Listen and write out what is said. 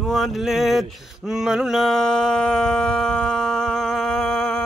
wadlet malula.